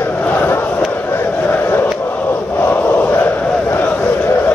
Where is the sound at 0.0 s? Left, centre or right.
Left.